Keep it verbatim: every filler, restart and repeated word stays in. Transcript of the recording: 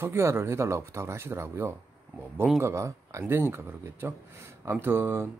초기화를 해달라고 부탁을 하시더라고요. 뭐 뭔가가 안 되니까 그러겠죠. 아무튼.